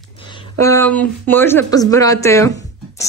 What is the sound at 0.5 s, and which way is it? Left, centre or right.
A woman's voice, centre.